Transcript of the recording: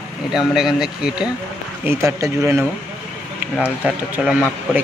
এটা আমরা এখান থেকে কেটে এই তারটা জুড়ে নেব, লাল তারটা। চলো মাপ করে।